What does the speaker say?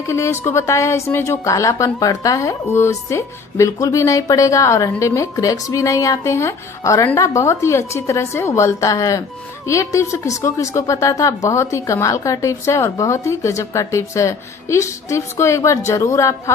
के लिए इसको बताया है। इसमें जो कालापन पड़ता है वो इससे बिल्कुल भी नहीं पड़ेगा और अंडे में क्रैक्स भी नहीं आते हैं और अंडा बहुत ही अच्छी तरह से उबलता है। ये टिप्स किसको किसको पता था? बहुत ही कमाल का टिप्स है और बहुत ही गजब का टिप्स है। इस टिप्स को एक बार जरूर आप।